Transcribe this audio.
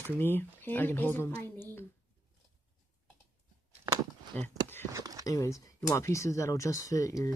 For me, I can hold them. My name. Anyways, you want pieces that'll just fit your